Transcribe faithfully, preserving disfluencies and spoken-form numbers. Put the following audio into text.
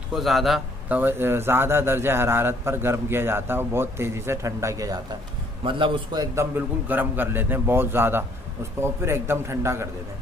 को ज़्यादा ज़्यादा दर्जा हरारत पर गर्म किया जाता है और बहुत तेज़ी से ठंडा किया जाता है। मतलब उसको एकदम बिल्कुल गर्म कर लेते हैं बहुत ज़्यादा उसको और फिर एकदम ठंडा कर देते हैं।